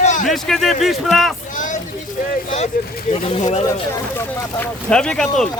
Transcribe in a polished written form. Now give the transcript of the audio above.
20 KG 20 plus. Heavy কাতল।